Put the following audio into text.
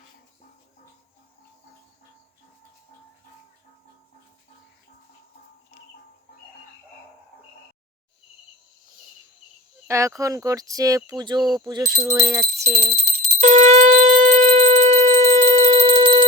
এখন করছে পুজো, পুজো শুরু হয়ে যাচ্ছে।